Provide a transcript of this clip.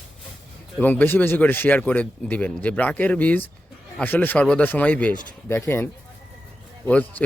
এবং বেশি বেশি করে শেয়ার করে দিবেন যে ব্রাকের বীজ আসলে সর্বদা সময় বেস্ট। দেখেন ও।